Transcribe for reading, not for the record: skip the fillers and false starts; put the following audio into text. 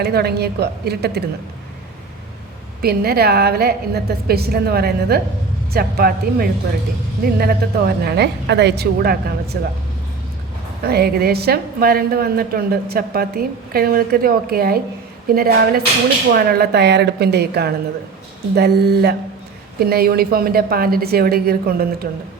കളി തുടങ്ങിയേക്കുക ഇരുട്ടത്തിരുന്ന്. പിന്നെ രാവിലെ ഇന്നത്തെ സ്പെഷ്യൽ എന്ന് പറയുന്നത് ചപ്പാത്തിയും മെഴുക്കുപുരട്ടിയും. ഇത് ഇന്നലത്തെ തോരനാണേ, അതായി ചൂടാക്കാൻ വെച്ചതാണ്. ഏകദേശം വരണ്ട് വന്നിട്ടുണ്ട്. ചപ്പാത്തിയും കഴിവുകറി ഓക്കെ ആയി. പിന്നെ രാവിലെ സ്കൂളിൽ പോകാനുള്ള തയ്യാറെടുപ്പിന്റെ ഈ കാണുന്നത് ഇതെല്ലാം. പിന്നെ യൂണിഫോമിന്റെ പാൻറ്റിന്റെ ചെവിടി കീറി കൊണ്ടുവന്നിട്ടുണ്ട്.